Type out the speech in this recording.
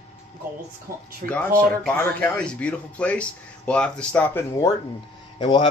God's country. God's Potter County is a beautiful place. We'll have to stop in Wharton, and we'll have